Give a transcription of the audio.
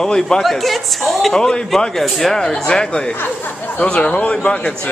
Holy buckets. Buckets? Holy buckets, yeah, exactly. Those are holy buckets.